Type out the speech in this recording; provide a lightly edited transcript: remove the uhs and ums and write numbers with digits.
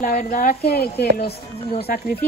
La verdad que los sacrificios.